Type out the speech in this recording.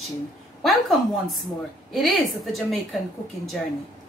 Welcome once more. It is the Jamaican Cooking Journey.